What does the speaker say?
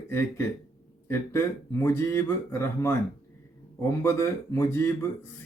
AK, 8 Mujeeb Rahman, 9 Mujeeb.